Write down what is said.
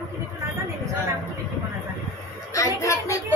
খিনিতো নাজানে, নিজৰ নামটো লিখিব নাজানে। আধ্যাত্মিক।